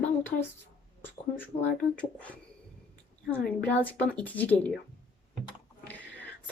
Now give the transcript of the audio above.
Ben o tarz konuşmalardan çok, yani birazcık bana itici geliyor.